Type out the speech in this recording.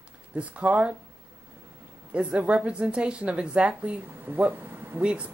This card is a representation of exactly what we experience.